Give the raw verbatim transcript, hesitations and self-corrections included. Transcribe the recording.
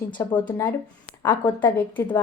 సృష్టించబోతున్నాడు. ఆ కొత్త వ్యక్తి ద్వారా.